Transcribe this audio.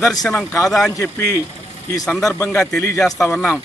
నిదర్శనం కాదా అని చెప్పి ఈ సందర్భంగా తెలియజేస్తా ఉన్నాం.